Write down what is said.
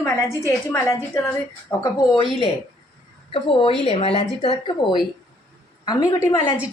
മലാഞ്ചി ചേച്ചി മലാഞ്ചി ഇട്ടത് ഒക്കെ പോയില്ലേ, ഒക്കെ പോയില്ലേ, മലാഞ്ചി ഇട്ടതൊക്കെ പോയി. അമ്മയും കുട്ടി മലാഞ്ചി.